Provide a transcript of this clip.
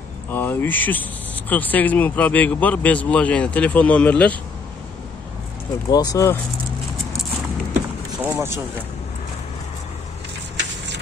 348 миң пробеги бар, без вложения. Телефон номерлер. Баасы, салон ачык экен.